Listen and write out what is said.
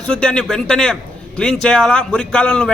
పారిశుద్ధ్యాన్ని వెంటనే క్లీన్ చేయాలా, మురికాలను.